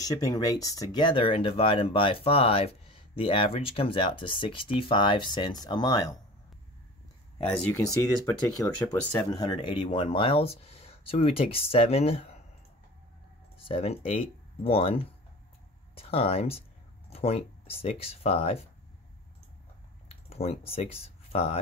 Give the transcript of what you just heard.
Shipping rates together and divide them by 5, the average comes out to 65 cents a mile. As you can see, this particular trip was 781 miles. So we would take 7, 7, 8, 1 times 0.65, 0.65.